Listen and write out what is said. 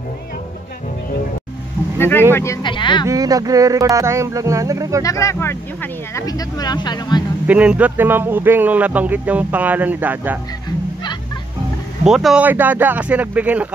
Nag-record yun kanina. Hindi nagre-record tayo yung vlog na. Nag-record ba? Nag-record yung kanina. Napindot mo lang siya nung ano. Pinindot ni Ma'am Ubeng nung nabanggit yung pangalan ni Dada. Boto ko kay Dada kasi nagbigay ng